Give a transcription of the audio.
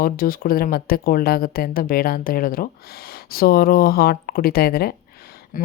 ಅವ್ರು ಜ್ಯೂಸ್ ಕುಡಿದ್ರೆ ಮತ್ತೆ ಕೋಲ್ಡ್ ಆಗುತ್ತೆ ಅಂತ ಬೇಡ ಅಂತ ಹೇಳಿದ್ರು. ಸೊ ಅವರು ಹಾಟ್ ಕುಡಿತಾ ಇದ್ದಾರೆ.